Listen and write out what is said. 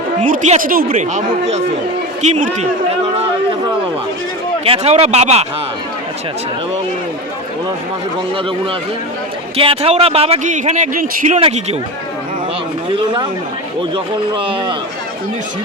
মূর্তি আছে তো উপরে? হ্যাঁ, মূর্তি আছে। কি মূর্তি? কেথারা বাবা। ক্যাথাওরা বাবা। হ্যাঁ। আচ্ছা আচ্ছা। এবং ওনার পাশে গঙ্গা যমুনা আছে। ক্যাথাওরা বাবা কি এখানে একজন ছিল নাকি কেউ? ছিল না, ও যখন।